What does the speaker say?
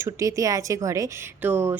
ছুটিতে আছে ঘরে, তো।